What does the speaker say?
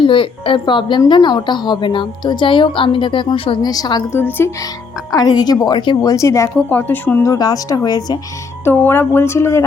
প্রবলেমটা না ওটা হবে না। তো যাই হোক, আমি দেখো এখন সজনে শাক তুলছি, আর এদিকে বরকে বলছি দেখো কত সুন্দর গাছটা হয়েছে। তো ওরা বলছিল যে।